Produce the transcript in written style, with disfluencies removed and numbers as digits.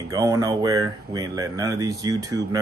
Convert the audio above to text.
Ain't going nowhere. We ain't letting none of these YouTube